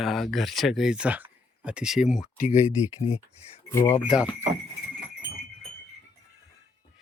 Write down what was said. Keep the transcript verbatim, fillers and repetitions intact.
घरच्या गाईचा अतिशय मोठी गाय, देखणी, रुबाबदार.